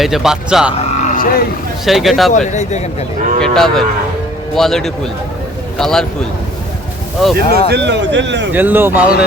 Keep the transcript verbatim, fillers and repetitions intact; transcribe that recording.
এই যে বাচ্চা, সেই গেটআপের। এই দেখেন খালি। গেটআপের quality full, colourful. ও জিল্লু জিল্লু জিল্লু। জেল্লো মাল।